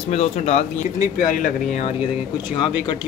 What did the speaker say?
इसमें दोस्तों डाल दी, कितनी प्यारी लग रही है यार। ये देखें कुछ यहाँ भी इकट्ठी।